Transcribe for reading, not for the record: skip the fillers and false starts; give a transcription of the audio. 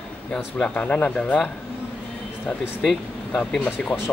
Yang sebelah kanan adalah statistik, tetapi masih kosong.